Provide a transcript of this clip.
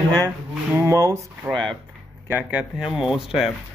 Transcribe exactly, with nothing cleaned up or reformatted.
हैं mouse trap, क्या कहते हैं? Mouse trap.